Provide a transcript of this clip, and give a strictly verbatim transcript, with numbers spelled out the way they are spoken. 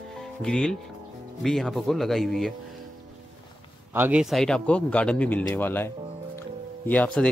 Grill भी यहाँ पर आपको लगाई हुई है। आगे साइड आपको गार्डन भी मिलने वाला है। ये आप सब।